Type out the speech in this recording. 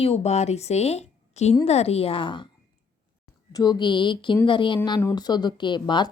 ಬಾರಿಸೆ ಕಿಂದರಿಯ. ಜೋಗಿ ಕಿಂದರಿಯನ್ನು ನುಡಿಸೋದಕ್ಕೆ.